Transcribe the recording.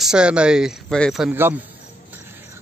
Xe này về phần gầm.